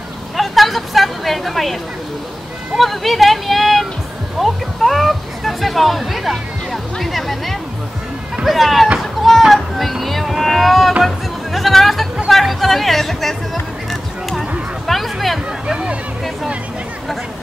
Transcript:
Nós já estamos a precisar de beber, então vai esta. Uma bebida M&M's. Oh, que top! Isto deve ser bom. Bebida? Bebida M&M's? Eu pensei que era chocolate. Nem eu. Oh, agora desiludiu. Mas agora vamos ter que provar um cada vez. Certeza que deve ser uma bebida de chocolate. Vamos vendo. Eu vou. Quem provar?